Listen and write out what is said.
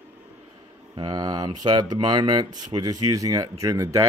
So at the moment, we're just using it during the day.